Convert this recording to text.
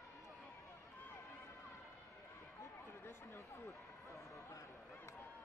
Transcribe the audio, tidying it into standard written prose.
The good traditional food from Bulgaria. What is that?